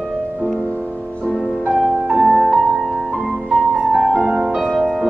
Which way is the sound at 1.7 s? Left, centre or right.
Centre.